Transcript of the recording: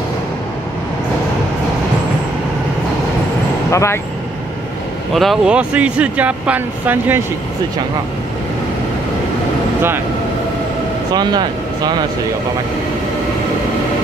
拜拜。我的5241次加班3000型自强号，在双站水流，拜拜。